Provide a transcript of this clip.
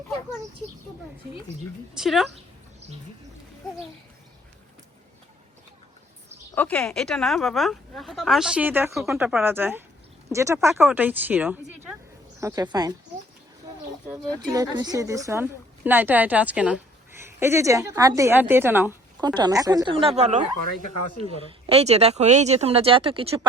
করে ছিটতে পারছি। ছিল। ওকে, এটা না বাবা। আর সে দেখো কোনটা পারা যায়, যেটা পাকা ওটাই ছিল। Okay, fine, let me see this one. না, এটা আজকে না। এই যে আর দি, এটা নাও। কোনটা না? এখন তোমরা বলো। এই যে দেখো, এই যে তোমরা যে এত কিছু।